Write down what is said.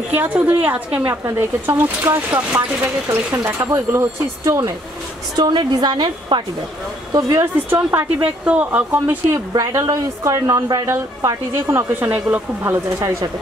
কেয়া চৌধুরী। আজকে আমি আপনাদেরকে চমৎকার সব পার্টি ব্যাগের কালেকশন দেখাবো। এগুলো হচ্ছে স্টোনের ডিজাইনের পার্টি ব্যাগ। তো viewers, stone party bag তো কম বেশি ব্রাইডালরাও ইউজ করে, নন ব্রাইডাল পার্টি যে কোনো অকেশনে এগুলো খুব ভালো যায় শাড়ির সাথে।